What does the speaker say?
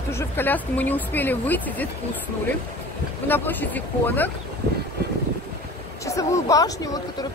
Уже в коляске мы не успели выйти, детки уснули. Мы на площади Конак. Часовую башню, вот, которая